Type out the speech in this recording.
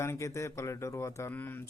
దానికైతే పల్లెటూరు వాతావరణం.